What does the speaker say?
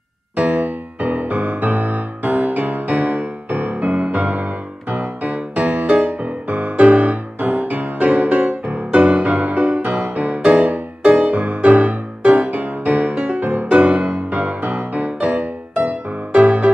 (no speech)